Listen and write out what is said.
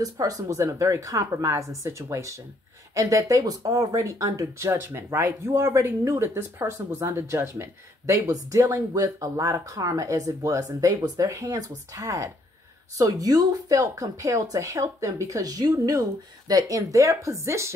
This person was in a very compromising situation and that they was already under judgment, right? You already knew that this person was under judgment. They was dealing with a lot of karma as it was, and their hands was tied. So you felt compelled to help them because you knew that in their position,